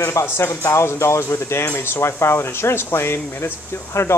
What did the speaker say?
About $7,000 worth of damage, so I filed an insurance claim, and it's $100.